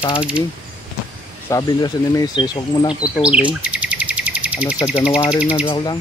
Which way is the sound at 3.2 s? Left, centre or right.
Centre.